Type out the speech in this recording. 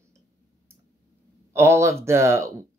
All of the